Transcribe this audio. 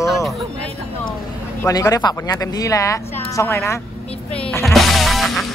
ไม่งง วันนี้ก็ได้ฝากผลงานเต็มที่แล้ว ช่องอะไรนะ มิดเฟร